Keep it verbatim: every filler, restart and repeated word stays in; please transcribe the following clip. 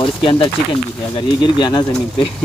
और इसके अंदर चिकन भी है, अगर ये गिर गया ना ज़मीन पे।